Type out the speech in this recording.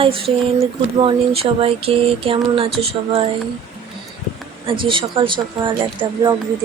Hi friend, good morning সবাইকে। কেমন আছো সবাই? আজকে সকাল সকাল একটা ব্লগ ভিডিও।